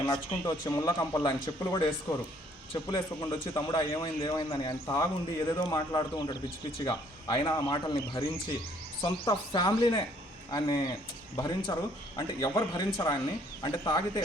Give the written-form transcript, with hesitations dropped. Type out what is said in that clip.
నడుచుకుంటూ వచ్చి ముళ్ళ కంపల్లో ఆయన చెప్పులు కూడా వేసుకోరు. చెప్పులు వేసుకోకుండా వచ్చి తమ్ముడా ఏమైంది ఏమైందని ఆయన తాగుండి ఏదేదో మాట్లాడుతూ ఉంటాడు పిచ్చి పిచ్చిగా. అయినా ఆ మాటల్ని భరించి సొంత ఫ్యామిలీనే ఆయన్ని భరించరు. అంటే ఎవరు భరించరు ఆయన్ని. అంటే తాగితే.